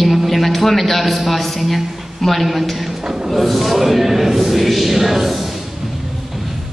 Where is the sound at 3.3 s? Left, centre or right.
Centre.